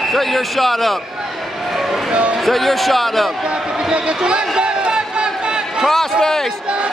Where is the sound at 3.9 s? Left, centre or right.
Right.